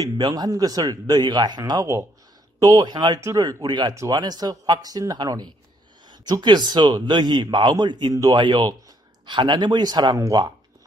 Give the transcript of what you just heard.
명한 것을 너희가 행하고 또 행할 줄을 우리가 주 안에서 확신하노니 주께서 너희 마음을 인도하여 하나님의 사랑과.